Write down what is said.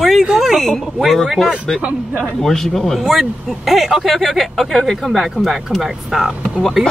Where are you going? Wait, we're not. I'm done. Where's she going? We're hey, okay. Come back, come back, come back. Stop. What, are you